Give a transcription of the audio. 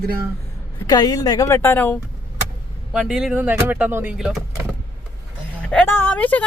കയ്യിൽ നഖം വെട്ടാനാവും. വണ്ടിയിലിരുന്ന് നഖം വെട്ടാൻ തോന്നിയെങ്കിലോ? എടാ ആവേശം.